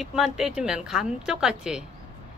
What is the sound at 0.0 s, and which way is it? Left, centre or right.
Speech, centre.